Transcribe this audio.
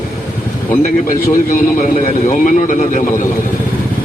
ഉണ്ടെങ്കിൽ പരിശോധിക്കണമെന്നും പറയേണ്ട കാര്യം ഗവൺമെന്റിനോടല്ല അദ്ദേഹം പറഞ്ഞത്.